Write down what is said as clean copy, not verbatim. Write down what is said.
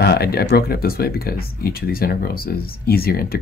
I broke it up this way because each of these integrals is easier